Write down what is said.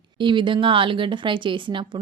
ఈ విధంగా ఆలుగడ్డ ఫ్రై చేసినప్పుడు.